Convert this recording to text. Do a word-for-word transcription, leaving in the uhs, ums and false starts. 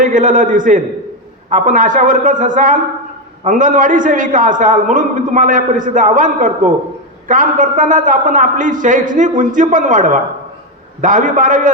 गेलेलं दिसेल. आपण आशा वर्कर्स असाल, अंगणवाडी सेविका असाल, म्हणून मी तुम्हाला या परिषदेत आवाहन करतो, काम करतानाच आपण आपली शैक्षणिक उंची पण वाढवा. दहावी बारावी.